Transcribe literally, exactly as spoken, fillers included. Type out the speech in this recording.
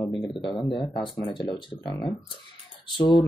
அப்படிங்கிறதுக்காக அந்த டாஸ்க் மேனேஜரில் வச்சுருக்காங்க. ஸோ.